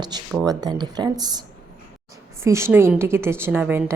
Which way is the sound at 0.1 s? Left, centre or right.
Centre.